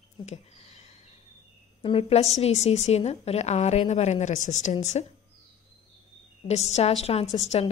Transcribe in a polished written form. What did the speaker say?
Okay, നമ്മൾ plus VCCന്ന് ഒരു RA എന്ന് പറയുന്ന റെസിസ്റ്റൻസ് ഡിസ്ചാർജ് ട്രാൻസിസ്റ്ററിന്റെ.